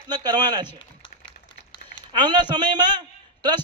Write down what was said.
કરવાના છે. આવનાર સમયમાં ટ્રસ્ટ.